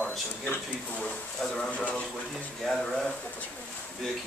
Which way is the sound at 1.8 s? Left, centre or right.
Centre.